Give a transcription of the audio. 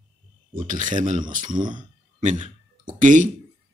قلت الخامة اللي مصنوع منها. Okay.